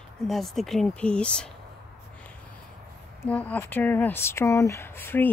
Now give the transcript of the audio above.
And that's the green peas. Now after a strong free.